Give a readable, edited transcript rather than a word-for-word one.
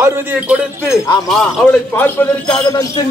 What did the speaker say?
பார்வதியை கொடுத்து அவளை பார்ப்பதற்காக நான்.